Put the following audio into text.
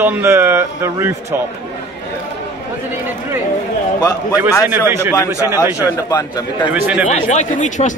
On the rooftop. Wasn't it in a dream? But it was in a vision. It was in a vision. The banter because it was in a vision. Why can we trust